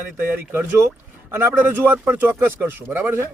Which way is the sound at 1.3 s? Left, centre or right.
Right.